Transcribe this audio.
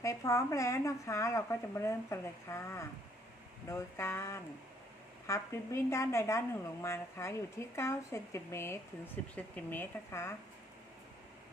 ไปพร้อมแล้วนะคะ เราก็จะมาเริ่มกันเลยค่ะ โดยการ พับริบบิ้นด้านใดด้านหนึ่งลงมานะคะ อยู่ที่9เซนติเมตรถึง10เซนติเมตรนะคะ